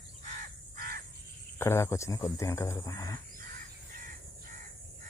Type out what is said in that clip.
ఇక్కడ దాకా వచ్చింది, కొద్దిగా వెనక జరుగుతాం మనం.